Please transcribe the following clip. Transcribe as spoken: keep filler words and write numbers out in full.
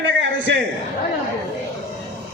தமிழக அரசு.